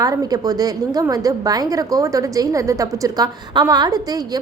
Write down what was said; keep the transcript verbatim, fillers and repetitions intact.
ஆரம்பிக்க போது லிங்கம் வந்து பயங்கர கோவத்தோட ஜெயில இருந்து தப்பிச்சிருக்கான். அவன் அடுத்து.